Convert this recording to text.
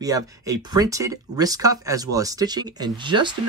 We have a printed wrist cuff as well as stitching, and just